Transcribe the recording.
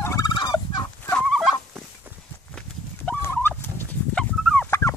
(no speech)